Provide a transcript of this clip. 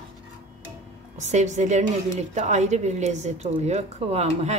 Sebzelerinle birlikte ayrı bir lezzet oluyor. Kıvamı her